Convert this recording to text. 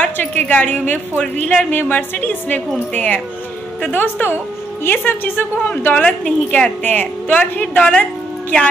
चक्के गाड़ियों में, फोर व्हीलर में, मर्सिडीज में घूमते हैं। तो दोस्तों, ये सब चीज़ों को हम दौलत नहीं कहते हैं। तो आखिर दौलत क्या